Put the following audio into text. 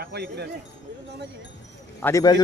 आधी बैल.